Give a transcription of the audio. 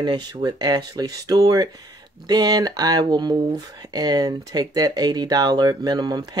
Finish with Ashley Stewart. Then I will move and take that $80 minimum payment.